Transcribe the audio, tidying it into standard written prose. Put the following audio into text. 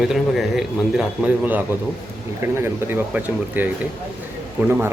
मित्रांनो बघा, हे मंदिर आतमध्ये तुम्हाला दाखवतो. इकडे ना गणपती बाप्पाची मूर्ती आहे इथे पूर्ण.